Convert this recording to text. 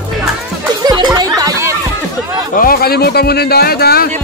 Oo, kalimutan mo na yung diet, ha?